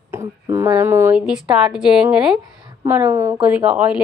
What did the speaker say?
మనము ఇది స్టార్ట్ చేయంగానే మనం కొద్దిగా ఆయిల్.